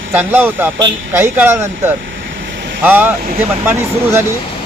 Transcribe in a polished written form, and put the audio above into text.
चांगला होता, पण काही काळानंतर हा इथे मनमानी सुरू झाली.